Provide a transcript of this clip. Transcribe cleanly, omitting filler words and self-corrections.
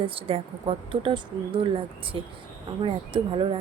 Just দেখো কতটা সুন্দর লাগছে, আমার এত ভালো।